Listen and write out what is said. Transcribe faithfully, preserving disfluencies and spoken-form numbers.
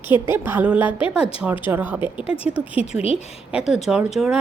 খেতে ভালো লাগবে বা ঝরঝরা হবে। এটা যেহেতু খিচুড়ি, এত ঝরঝরা।